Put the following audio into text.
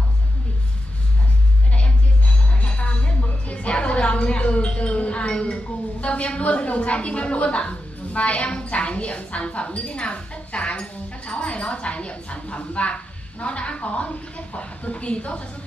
Sẽ không bị. Đấy, đây là em chia sẻ rất là thật, chia sẻ rất là từ tâm em luôn, từ trái tim em luôn. Và em trải nghiệm sản phẩm như thế nào, tất cả các cháu này nó trải nghiệm sản phẩm và nó đã có những cái kết quả cực kỳ tốt cho sức.